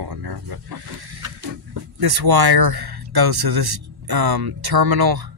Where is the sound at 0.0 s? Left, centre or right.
Right.